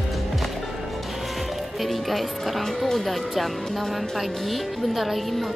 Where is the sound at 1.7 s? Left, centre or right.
Centre.